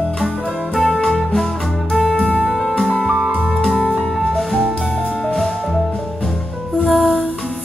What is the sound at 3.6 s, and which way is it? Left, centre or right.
Music, centre.